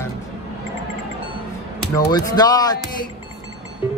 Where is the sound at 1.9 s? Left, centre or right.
Centre.